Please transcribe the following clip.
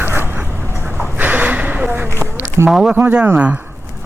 মাও এখনো জানে না।